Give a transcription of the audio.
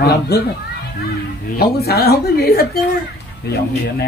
Lòng phước không có sợ, không có gì hết á. Hy vọng thì anh em.